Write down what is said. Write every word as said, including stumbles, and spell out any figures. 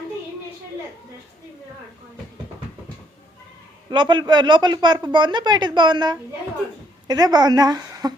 అంటే ఏం చేసేది లేదు, జస్ట్ దీని మీద ఆడుకోవాలి. లోపల లోపల పార్క్ బాగుందా, బయటది బాగుందా? ఇదే బాగుందా?